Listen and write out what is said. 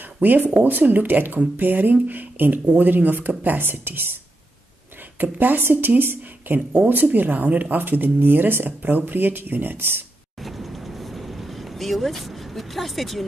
We have also looked at comparing and ordering of capacities. Capacities can also be rounded off to the nearest appropriate units. Viewers, we trust that you